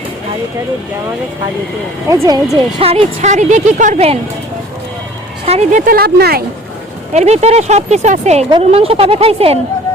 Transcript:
এই যে শাড়ি, শাড়ি দিয়ে কি করবেন? শাড়ি দিয়ে তো লাভ নাই, এর ভিতরে সব কিছু আছে। গরুর মাংস কবে খাইছেন?